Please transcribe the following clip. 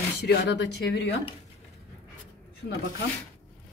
Pişiriyor, arada çeviriyor. Şuna bakalım.